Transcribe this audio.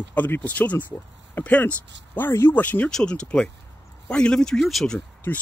other people's children for? And parents, why are you rushing your children to play? Why are you living through your children? Through